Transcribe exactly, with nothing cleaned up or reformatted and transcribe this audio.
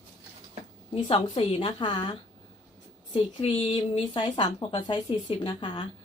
มีสองสีนะคะ สีครีมมีไซส์สามสิบหกกับไซส์สี่สิบนะคะ